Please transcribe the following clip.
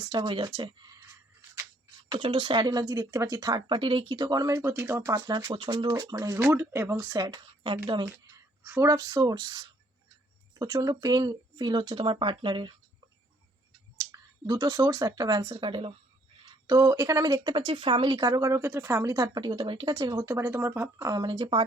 Disturb হয়ে যাচ্ছে। প্রচণ্ড স্যাড এনার্জি দেখতে পাচ্ছি। থার্ড পার্টির এই কৃতকর্মের প্রতি তোমার পার্টনার প্রচণ্ড মানে রুড এবং স্যাড একদমই। Four of swords, প্রচণ্ড পেন ফিল হচ্ছে তোমার পার্টনারের। দুটো সোর্স, একটা ওয়ান্ডসের কার্ড এলো। তো এখানে আমি দেখতে পাচ্ছি ফ্যামিলি, কারো কারোর ক্ষেত্রে family third party হতে পারে, ঠিক আছে? হতে পারে তোমার মানে যে।